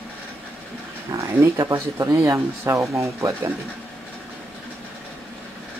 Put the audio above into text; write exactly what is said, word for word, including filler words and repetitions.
Nah, ini kapasitornya yang saya mau buat ganti.